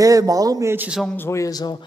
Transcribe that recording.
내 마음의 지성소에서.